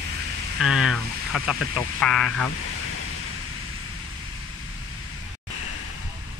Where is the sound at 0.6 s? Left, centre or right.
Centre.